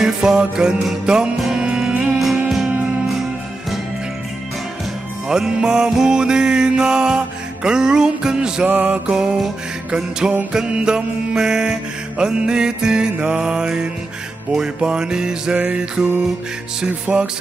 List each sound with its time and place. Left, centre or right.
0.0 s music: centre
5.3 s music: centre
8.6 s music: right
9.1 s music: centre
17.1 s music: centre